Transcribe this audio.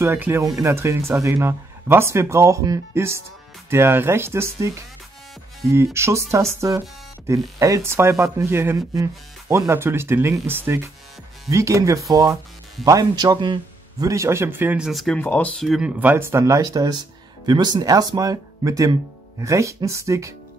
Zur Erklärung in der Trainingsarena. Was wir brauchen, ist der rechte Stick, die Schusstaste, den L2-Button hier hinten und natürlich den linken Stick. Wie gehen wir vor? Beim Joggen würde ich euch empfehlen, diesen Skill-Move auszuüben, weil es dann leichter ist. Wir müssen erstmal mit dem rechten Stick